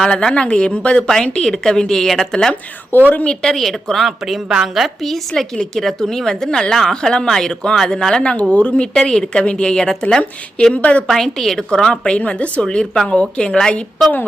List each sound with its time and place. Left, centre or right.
0.1 s a woman's voice: left
1.2 s a woman's voice: centre
2.9 s a woman's voice: left
3.4 s a woman's voice: centre
5.5 s a woman's voice: centre; by 8.9 s left
9.0 s a woman's voice: centre
10.8 s speech: left
11.1 s a woman's voice: centre
12.2 s speech: left
12.6 s a woman's voice: left